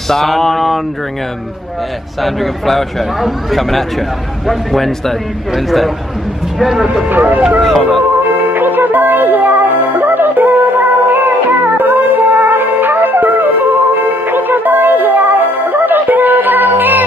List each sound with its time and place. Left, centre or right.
0.1 s a man's voice: centre
2.2 s a man's voice: centre
7.1 s speech: right
7.6 s speech: centre
8.5 s music: right